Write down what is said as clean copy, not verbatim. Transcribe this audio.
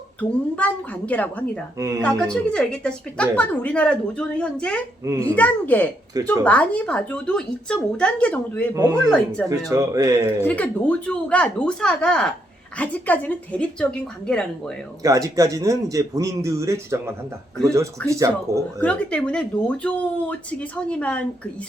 동반 관계라고 합니다. 그러니까 아까 최 기자 얘기했다시피 딱 봐도 우리나라 노조는 현재 2단계, 그렇죠. 좀 많이 봐줘도 2.5단계 정도에 머물러 있잖아요. 그렇죠. 예. 그러니까 노조가 노사가 아직까지는 대립적인 관계라는 거예요. 그러니까 아직까지는 이제 본인들의 주장만 한다. 이거죠. 굽히지 그렇죠. 않고. 예. 그렇기 때문에 노조 측이 선임한 그